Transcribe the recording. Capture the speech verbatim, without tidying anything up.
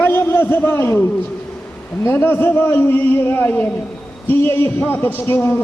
Раєм називають, не називаю її раєм, тієї хаточки у.